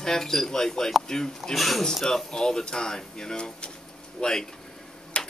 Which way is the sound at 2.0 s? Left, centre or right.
Centre.